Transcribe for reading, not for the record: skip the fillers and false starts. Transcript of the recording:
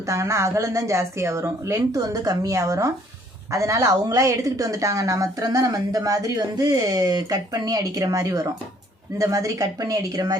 கொடுத்தாங்கன்னா அகலம் தான் ஜாஸ்தியாக வரும், லென்த்து வந்து கம்மியாக வரும். அதனால் அவங்களா எடுத்துக்கிட்டு வந்துட்டாங்கன்னா மாத்திரம்தான் நம்ம இந்த மாதிரி வந்து கட் பண்ணி அடிக்கிற மாதிரி வரும். இந்த மாதிரி கட் பண்ணி அடிக்கிற மாதிரி.